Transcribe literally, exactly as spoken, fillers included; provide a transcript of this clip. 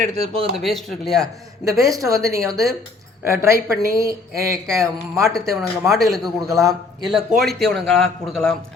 எடுத்தது போக இந்த வேஸ்ட் இருக்கு இல்லையா, இந்த வேஸ்ட்டை வந்து நீங்கள் வந்து ட்ரை பண்ணி க மாட்டு தீவனங்கள் மாடுகளுக்கு கொடுக்கலாம், இல்லை கோழி தீவனங்களாக கொடுக்கலாம்.